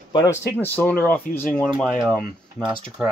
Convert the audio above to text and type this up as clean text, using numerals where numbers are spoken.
But I was taking the cylinder off using one of my Mastercraft.